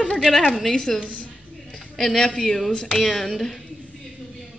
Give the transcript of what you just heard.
I forget I have nieces and nephews and.